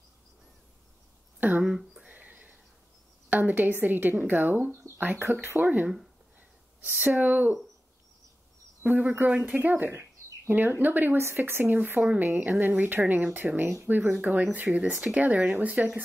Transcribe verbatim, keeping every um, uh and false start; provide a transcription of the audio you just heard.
Um, on the days that he didn't go, I cooked for him. So we were growing together. You know, nobody was fixing him for me and then returning him to me. We were going through this together, and it was like a